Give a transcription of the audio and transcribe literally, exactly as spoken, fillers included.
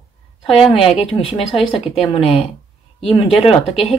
서양의학의 중심에 서 있었기 때문에 이 문제를 어떻게